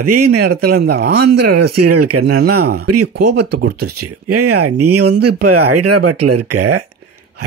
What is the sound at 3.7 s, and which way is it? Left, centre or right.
Speech, right.